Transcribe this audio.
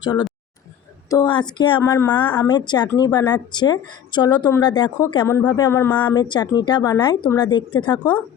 চলো তো আজকে আমার মা আমের চাটনি বানাচ্ছে। চলো তোমরা দেখো কেমনভাবে আমার মা আমের চাটনিটা বানায়, তোমরা দেখতে থাকো।